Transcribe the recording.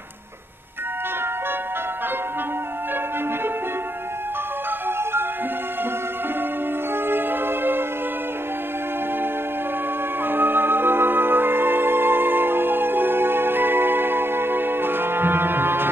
(no speech)